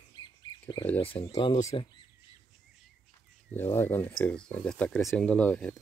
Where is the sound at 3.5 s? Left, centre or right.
Centre.